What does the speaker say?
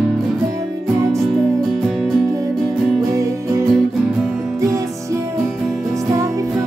The very next day, you gave it away. And this year, don't stop me from.